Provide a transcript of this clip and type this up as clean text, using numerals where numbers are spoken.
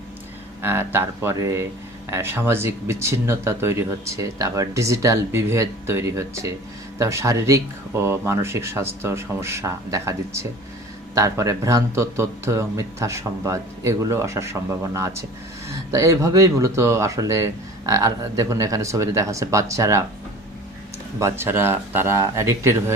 তারপরে সামাজিক বিচ্ছিন্নতা তৈরি হচ্ছে, তারপর ডিজিটাল বিভেদ তৈরি হচ্ছে, তারপর শারীরিক ও মানসিক স্বাস্থ্য সমস্যা দেখা দিচ্ছে, তারপরে ভ্রান্ত তথ্য এবং মিথ্যা সংবাদ এগুলো আসার সম্ভাবনা আছে। তা এইভাবেই মূলত আসলে। আর দেখুন, এখানে ছবিতে দেখা যাচ্ছে বাচ্চারা বাচ্চারা তারা অ্যাডিক্টেড হয়ে।